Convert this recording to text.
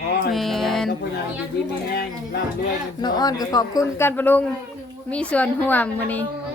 แม่น ผู้ใหญ่อยู่ดีมีแฮง ร่ำรวยเงินทอง น้องออนก็ขอบคุณกันปะลุง มีส่วนร่วมมื้อนี้